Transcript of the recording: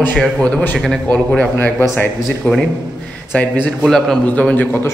Share করে দেবো, সেখানে কল করে আপনারা একবার সাইট ভিজিট করে নিন। সাইট ভিজিট করলে আপনারা বুঝতে পারবেন যে কত।